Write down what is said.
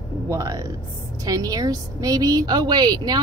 Was 10 years, maybe? Oh wait, now